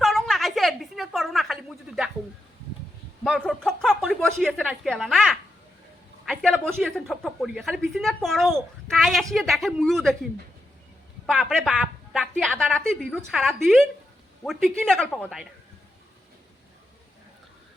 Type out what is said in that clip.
টলং লাগাইছেন, বিছানাত পড়ো না খালি, মুই যদি দেখো। ঠক ঠক করি বসি আছেন আজকে এলা না? আজকে এলা বসি আছেন ঠক ঠক করিয়া, খালি বিছানাত পড়ো, কায় আসিয়ে দেখে মুইও দেখিম। বাপরে বাপ, রাতি আধা রাতি, দিনও সারা দিন, ওই টিকি নাগাল পাওয়া যায় না।